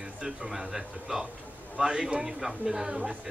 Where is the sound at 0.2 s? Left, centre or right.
Centre.